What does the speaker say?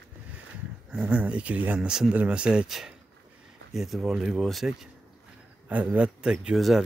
Ekilganini sindirmasak, e'tiborli bo'lsak, albatta go'zal.